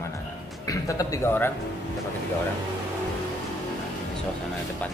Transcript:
Tetap 3 orang, kita pakai 3 orang. Nah, ini suasana depan.